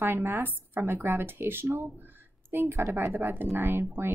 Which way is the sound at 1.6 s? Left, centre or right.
Right.